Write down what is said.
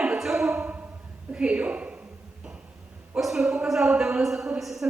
До цього гирю. Ось ми показали, де вона знаходиться.